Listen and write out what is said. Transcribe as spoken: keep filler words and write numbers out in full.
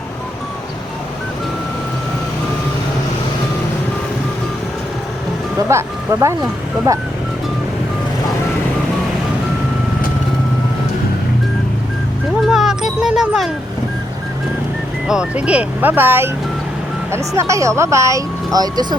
Baba. Baba na. Baba. Di mo maakit na naman. Oh, sige. Bye-bye. Alis na kayo. Bye-bye. Oh, ito.